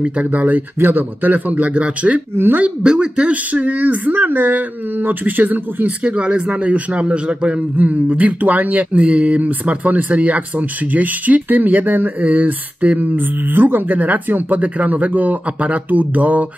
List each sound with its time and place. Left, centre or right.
0.0 s speech: right
2.3 s speech: right
2.6 s speech: centre